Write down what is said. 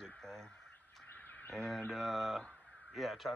Thing. And yeah, trying.